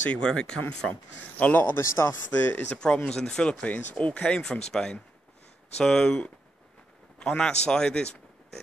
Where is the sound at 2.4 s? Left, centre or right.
Left.